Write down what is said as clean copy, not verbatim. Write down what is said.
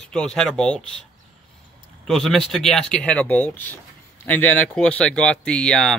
Those header bolts. Those are Mr. Gasket header bolts. And then, of course, I got the